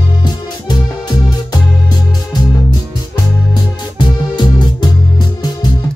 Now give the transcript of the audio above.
(no speech)